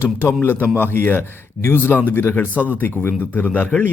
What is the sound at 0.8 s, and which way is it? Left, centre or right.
Speech, left.